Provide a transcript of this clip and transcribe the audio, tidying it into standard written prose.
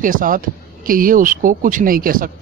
के साथ कि ये उसको कुछ नहीं कह सकता।